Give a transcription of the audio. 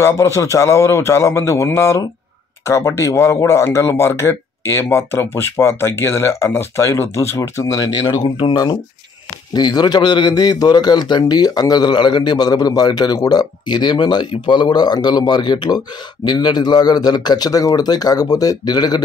వ్యాపారస్తులు చాలామంది ఉన్నారు. కాబట్టి ఇవాళ కూడా అంగళ్ళ మార్కెట్ ఏమాత్రం పుష్ప తగ్గేదిలే అన్న స్థాయిలో దూసుకుపెడుతుందని నేను అనుకుంటున్నాను. నేను ఇదివరకు చెప్పడం జరిగింది, దూరకాయలు తండి అంగడి ధరలు అడగండి మదనపల్లి మార్కెట్లో కూడా. ఏదేమైనా ఇవాళ కూడా అంగళ్ళు మార్కెట్లో నిన్నటిలాగా ధరలు ఖచ్చితంగా పడతాయి. కాకపోతే నిన్నటి కంటే.